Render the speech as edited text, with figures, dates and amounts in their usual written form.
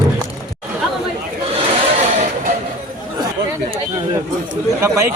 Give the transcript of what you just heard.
పైకి.